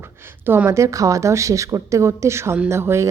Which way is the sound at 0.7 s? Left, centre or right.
Right.